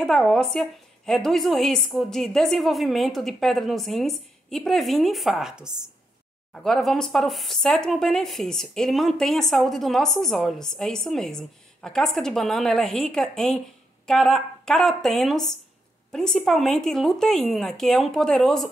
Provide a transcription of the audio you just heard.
Óssea, reduz o risco de desenvolvimento de pedra nos rins e previne infartos. Agora vamos para o sétimo benefício. Ele mantém a saúde dos nossos olhos. É isso mesmo. A casca de banana ela é rica em carotenos, principalmente luteína, que é um poderoso